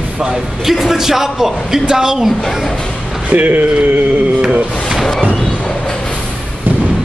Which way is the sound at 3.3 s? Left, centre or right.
Right.